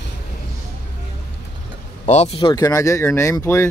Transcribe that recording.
Officer, can I get your name, please?